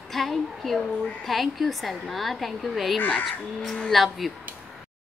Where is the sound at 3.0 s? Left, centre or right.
Left.